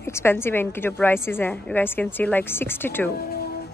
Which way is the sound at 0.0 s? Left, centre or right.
Centre.